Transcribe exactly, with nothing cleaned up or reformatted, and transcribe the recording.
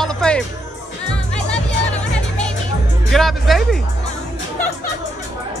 Hall of Fame. Um, I love you and I want to have your baby. You gonna have his baby?